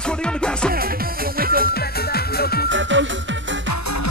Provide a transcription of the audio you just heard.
For the underground sound.